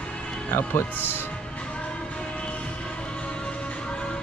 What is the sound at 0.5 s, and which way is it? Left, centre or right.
Speech, left.